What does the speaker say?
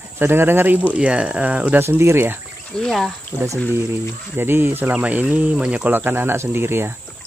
Saya dengar-dengar Ibu ya udah sendiri ya? Iya. Udah sendiri. Jadi selama ini menyekolahkan anak sendiri ya?